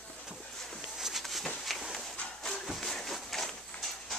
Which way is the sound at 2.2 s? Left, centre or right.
Centre.